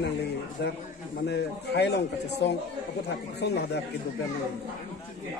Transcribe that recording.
Nangli dak mane khei along kachesong aputhak koson ladak kedo pen nangli?